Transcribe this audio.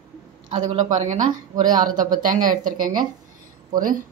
அதுக்குள்ளே பாருங்கன்னா ஒரு அரை தப்ப தேங்காய் எடுத்திருக்கேங்க. ஒரு